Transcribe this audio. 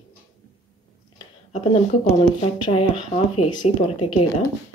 അപ്പം നമുക്ക് common ഫാക്ടറായ half A C പുറത്തേക്ക് എഴുതാം.